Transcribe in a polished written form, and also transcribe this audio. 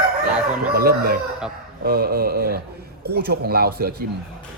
หลายคน มันเริ่มเลย ครับ เออเออเออคู่ชกของเราเสือคิม